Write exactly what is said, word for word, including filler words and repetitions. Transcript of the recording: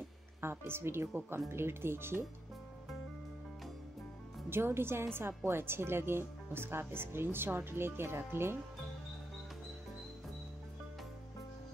आप इस वीडियो को कंप्लीट देखिए। जो डिज़ाइंस आपको अच्छे लगे उसका आप स्क्रीनशॉट लेके रख लें।